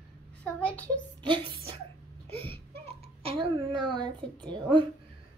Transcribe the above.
So I choose this one. I don't know what to do.